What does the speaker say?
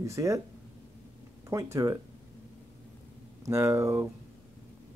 You see it? Point to it. No.